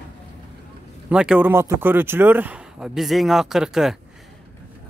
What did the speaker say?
Мынакей, урматтуу көрүүчүлөр, биз эң акыркы.